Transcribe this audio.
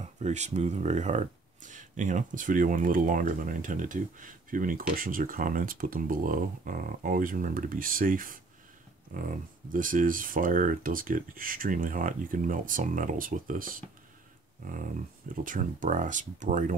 Very smooth and very hard. Anyhow, this video went a little longer than I intended to. If you have any questions or comments, put them below. Always remember to be safe. This is fire. It does get extremely hot. You can melt some metals with this. It'll turn brass bright